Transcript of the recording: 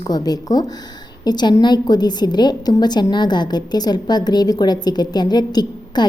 ಕುದಿಸ್ಕೋಬೇಕು. ಇದು ಚೆನ್ನಾಗಿ ಕುದಿಸಿದರೆ ತುಂಬ ಚೆನ್ನಾಗಾಗುತ್ತೆ. ಸ್ವಲ್ಪ ಗ್ರೇವಿ ಕೂಡ ಸಿಗುತ್ತೆ, ಅಂದರೆ ತಿಕ್ಕಾಗಿ.